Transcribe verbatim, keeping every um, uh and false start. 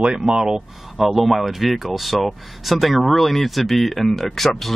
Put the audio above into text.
Late model, uh, low mileage vehicles. So something really needs to be an exceptionally